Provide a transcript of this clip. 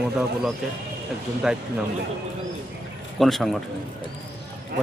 মদা ব্লকের একজন দায়িত্ব মেম্বার। কোন সংগঠন?